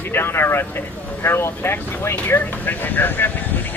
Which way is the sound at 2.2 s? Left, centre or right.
Left.